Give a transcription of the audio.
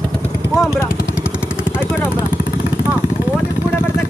ഓ അമ്പ്ര, ആയിക്കോട്ടെ അമ്പ്ര. ആ ഓന് കൂടെ ഇവിടുത്തെ.